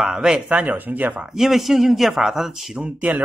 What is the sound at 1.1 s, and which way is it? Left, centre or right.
Speech, right.